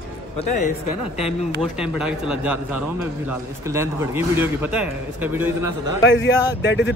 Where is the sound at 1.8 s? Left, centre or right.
Centre.